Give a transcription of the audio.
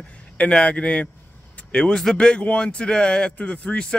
in agony. It was the big one today after the 3-7.